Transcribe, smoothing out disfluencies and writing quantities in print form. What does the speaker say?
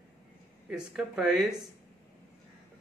इसका प्राइस।